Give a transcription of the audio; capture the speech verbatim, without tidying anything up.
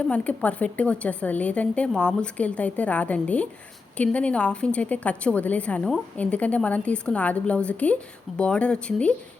మనకి పర్ఫెక్ట్గా వచ్చేస్తుంది, లేదంటే మామూలు స్కేల్తో అయితే రాదండి. కింద నేను హాఫ్ ఇంచ్ అయితే ఖర్చు వదిలేశాను, ఎందుకంటే మనం తీసుకున్న ఆది బ్లౌజ్కి బార్డర్ వచ్చింది.